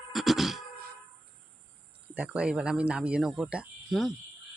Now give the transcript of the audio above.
দেখো, এবার আমি নামিয়ে নেবো ওটা।